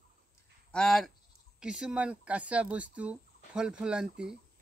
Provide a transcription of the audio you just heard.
আর কিছুমান কাঁচা বস্তু ফল ফলান্তি।